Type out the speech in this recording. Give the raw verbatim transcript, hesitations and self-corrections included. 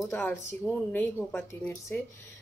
बहुत आलसी हूँ, नहीं हो पाती मेरे से।